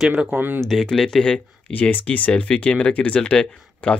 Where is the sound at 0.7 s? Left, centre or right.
Centre.